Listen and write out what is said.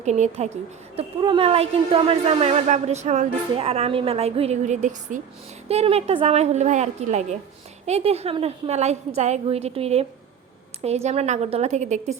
নিয়ে থাকি। তো পুরো মেলায় কিন্তু আমার জামাই আমার বাবুরে সামাল দিছে, আর আমি মেলায় ঘুরে ঘুরে দেখছি। তো এরকম একটা জামাই হলে ভাই আর কি লাগে। এই যে আমরা মেলায় যাই ঘুরে টুইরে, এই যে আমরা নাগরদোলা থেকে দেখতেছি।